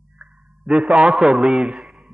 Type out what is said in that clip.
This also leaves